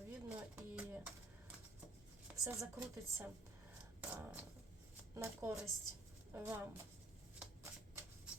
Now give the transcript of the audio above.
Відповідно, і все закрутиться на користь вам.